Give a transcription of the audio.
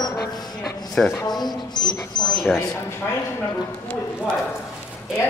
Sir. Telling a client, Yes. I'm trying to remember who it was.